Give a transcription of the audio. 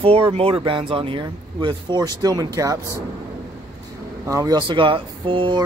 Four motor bands on here with four Stillman caps. We also got four